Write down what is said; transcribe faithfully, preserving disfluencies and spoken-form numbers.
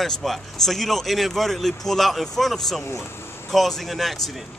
Spot so you don't inadvertently pull out in front of someone, causing an accident.